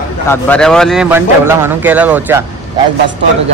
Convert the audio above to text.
सातबाऱ्यावाल्याने बंद ठेवला म्हणून केला लोचा. काय बसतो आता.